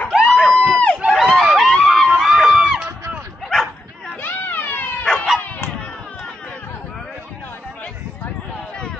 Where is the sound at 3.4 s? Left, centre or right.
Centre.